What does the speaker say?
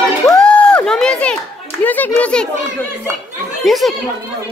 Woo! No music! Music, music! Music!